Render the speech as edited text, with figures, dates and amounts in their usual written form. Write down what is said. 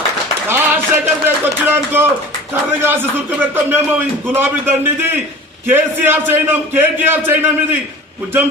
రాజశేఖర్ దగ్గరికి వచ్చినా అనుకో కర్రగాసి సుక్కు పెడతాం మేము. ఈ గులాబీ దండిది కేసీఆర్ చైనం, కేటీఆర్ చైనం. ఇది ఉద్యమం.